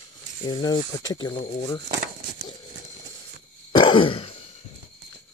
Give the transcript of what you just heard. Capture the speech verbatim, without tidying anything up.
In no particular order.